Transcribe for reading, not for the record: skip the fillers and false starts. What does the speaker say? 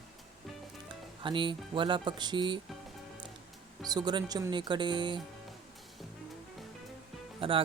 आणि वला पक्षी सुगरण चिमणीकडे.